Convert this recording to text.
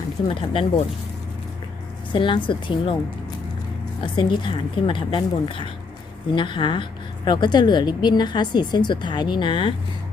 ขึ้นมาทับด้านบน เส้นล่างสุดทิ้งลง เอาเส้นที่ฐานขึ้นมาทับด้านบนค่ะ นี่นะคะ เราก็จะเหลือริบบิ้นนะคะ4เส้นสุดท้ายนี่นะ